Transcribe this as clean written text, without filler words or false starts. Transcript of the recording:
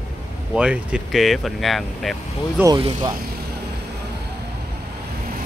Ui, thiết kế phần ngang đẹp thôi rồi luôn các bạn.